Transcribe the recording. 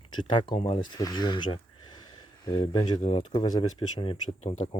Czy taką, ale stwierdziłem, że będzie dodatkowe zabezpieczenie przed tą taką.